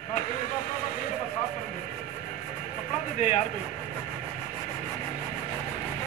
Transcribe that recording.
بس، بس، بس، ٹھیک ہے، بس صاف کرن دے۔ کپڑا تے دے یار کوئی۔